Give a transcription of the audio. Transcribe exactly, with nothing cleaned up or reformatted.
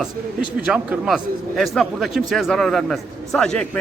Hiçbir cam kırmaz. Esnaf burada kimseye zarar vermez. Sadece ekmeği.